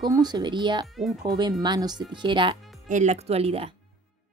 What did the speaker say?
Cómo se vería un joven Manos de Tijera en la actualidad.